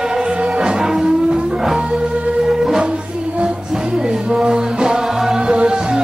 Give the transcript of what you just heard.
Can you see the tears rolling down those